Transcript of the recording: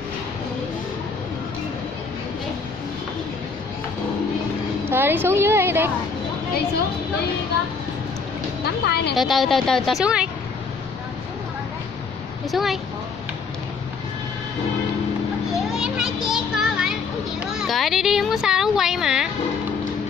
Rồi đi xuống dưới đi. Đi xuống, đi con. Nắm tay nè. Từ từ từ từ từ xuống đi. Đi xuống đi. Kệ đi đi, không có sao đâu, quay mà.